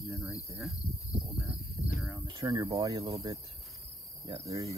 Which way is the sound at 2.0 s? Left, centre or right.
Centre.